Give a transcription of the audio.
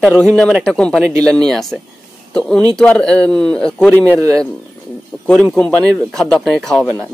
একটা রহিম নামের একটা কোম্পানির ডিলার নিয়ে আসে, তো উনি তো আর করিম কোম্পানির খাদ্য আপনাকে খাওয়াবে না।